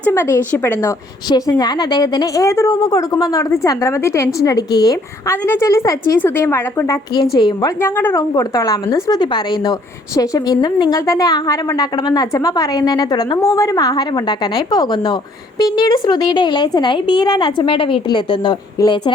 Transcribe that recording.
അച്ചമ്മ ദേഷ്യപ്പെടുന്നു. ശേഷം ഞാൻ അദ്ദേഹത്തിന് ഏത് റൂം കൊടുക്കുമെന്നോർത്ത് ചന്ദ്രമതി ടെൻഷൻ അടിക്കുകയും അതിനെ ചൊല്ലി സച്ചിയും ശ്രുതിയും വഴക്കുണ്ടാക്കുകയും ചെയ്യുമ്പോൾ ഞങ്ങളുടെ റൂം കൊടുത്തോളാമെന്ന് ശ്രുതി പറയുന്നു. ശേഷം ഇന്നും നിങ്ങൾ തന്നെ ആഹാരം ഉണ്ടാക്കണമെന്ന് അച്ചമ്മ പറയുന്നതിനെ തുടർന്ന് മൂവരും ആഹാരം ഉണ്ടാക്കാനായി പോകുന്നു. പിന്നീട് ശ്രുതിയുടെ ഇളയച്ചനായി ബീരാൻ അച്ചമ്മയുടെ വീട്ടിലെത്തുന്നു. ഇളയച്ചനെ